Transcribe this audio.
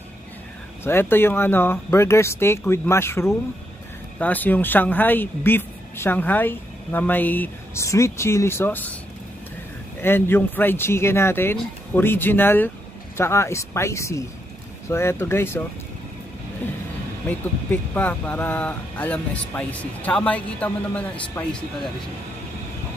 So ito yung ano, burger steak with mushroom. Tapos yung Shanghai, beef Shanghai na may sweet chili sauce. And yung fried chicken natin, original tsaka spicy. So eto guys, oh. May toothpick pa para alam na spicy. Tsaka makikita mo naman na spicy talaga siya.